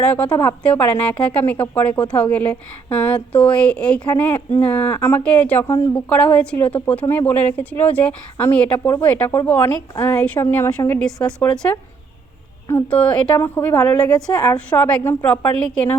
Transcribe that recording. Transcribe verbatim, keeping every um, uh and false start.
কথা ভাবতেও পারে না, একা একা মেকআপ করে কোথাও গেলে। তো এই এইখানে আমাকে যখন বুক করা হয়েছিল তো প্রথমেই বলে রেখেছিলো যে আমি এটা পরবো, এটা করবো, অনেক এইসব নিয়ে আমার সঙ্গে ডিসকাস করেছে। তো এটা আমার খুবই ভালো লেগেছে আর সব একদম প্রপারলি কেনা।